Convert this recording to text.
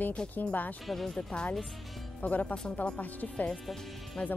Link aqui embaixo para ver os detalhes. Tô agora passando pela parte de festa, mas é